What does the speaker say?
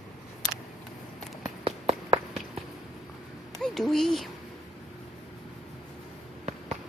Hi, Dewey.